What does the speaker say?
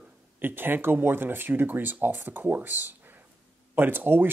It can't go more than a few degrees off the course. But it's always